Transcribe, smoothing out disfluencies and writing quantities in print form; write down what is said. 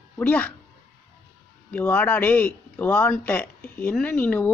முடியா, இங்கே வாடா டேய், வான்ட்டேன். என்ன நீ?